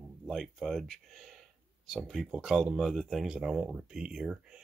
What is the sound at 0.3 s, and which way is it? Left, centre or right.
Speech, centre.